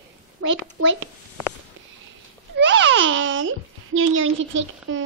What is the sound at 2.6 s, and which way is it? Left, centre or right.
Babbling, right.